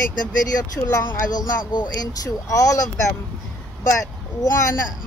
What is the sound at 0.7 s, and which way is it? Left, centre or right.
Speech, left.